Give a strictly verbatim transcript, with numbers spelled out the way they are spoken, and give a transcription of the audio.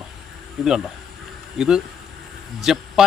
ഇത് കണ്ടോ, ഇത് ജപ്പാൻ.